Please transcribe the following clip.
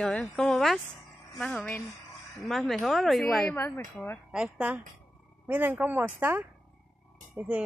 ¿Cómo vas? Más o menos. ¿Más mejor o igual? Sí, más mejor. Ahí está. Miren cómo está. Y sin